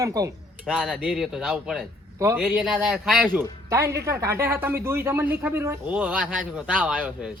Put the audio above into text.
એમ કહું. ના ના, ડેરીએ તો જવું પડે ને. તો? ડેરીએ ના જાય ખાય શું? 3 લીટર કાઢે હે, તમે દોઈ, તમને નહીં ખબર હોય? ઓ વાત સાચી, પણ તાવ આવ્યો છે.